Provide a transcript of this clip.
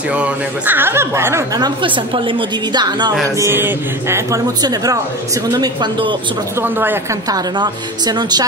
Ah, vabbè, no, no, questa è un po' l'emotività, no? Quindi sì. È un po' l'emozione, però secondo me quando, soprattutto quando vai a cantare, no? Se non c'è